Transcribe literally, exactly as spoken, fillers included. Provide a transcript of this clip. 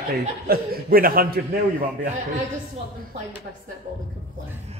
Happy. Win a hundred nil, you won't be happy. I, I just want them playing the best netball they could play.